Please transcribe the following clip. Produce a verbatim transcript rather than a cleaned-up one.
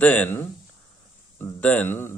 Then then.